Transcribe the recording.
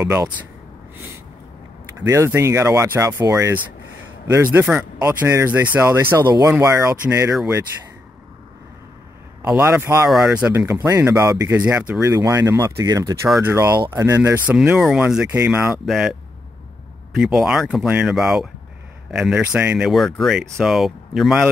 Belts. The other thing you got to watch out for is there's different alternators they sell. They sell the one wire alternator, which a lot of hot rodders have been complaining about because you have to really wind them up to get them to charge at all. And then there's some newer ones that came out that people aren't complaining about, and they're saying they work great. So your mileage